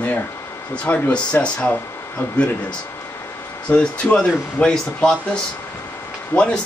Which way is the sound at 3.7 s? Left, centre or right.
Centre.